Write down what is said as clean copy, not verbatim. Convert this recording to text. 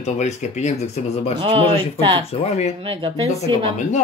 Tą walizkę pieniędzy chcemy zobaczyć, może się w końcu tak. przełamie. Mega pensję Do tego mamy.